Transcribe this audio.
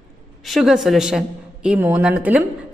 sugar solution. ഈ മൂന്നെണ്ണത്തിലും.